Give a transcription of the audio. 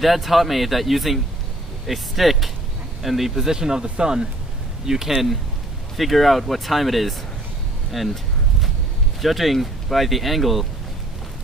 Dad taught me that using a stick and the position of the sun, you can figure out what time it is. And judging by the angle,